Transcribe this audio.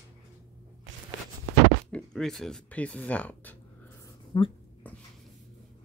Reese's Pieces out.